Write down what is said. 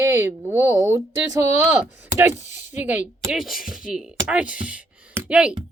뭐 어때서? 야씨가, 야씨, 아씨, 야.